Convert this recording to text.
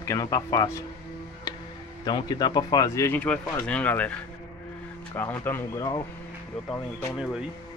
Porque não tá fácil. Então o que dá pra fazer a gente vai fazendo, galera. O carrão tá no grau, deu talentão nele aí.